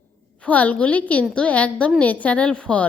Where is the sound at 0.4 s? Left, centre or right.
Centre.